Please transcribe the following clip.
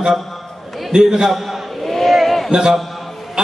ครับ ดีไหมครับ นะครับ